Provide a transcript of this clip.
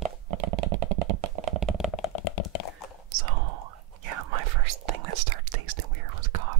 So, yeah, my first thing that started tasting weird was coffee.